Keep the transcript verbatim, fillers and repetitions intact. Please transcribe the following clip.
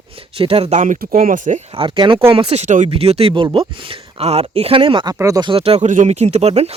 সেটার দাম একটু কম আছে। আর কেন কম আছে সেটা ওই ভিডিওতেই বলবো। আর এখানে আপনারা দশ হাজার টাকা করে জমি কিনতে পারবেন।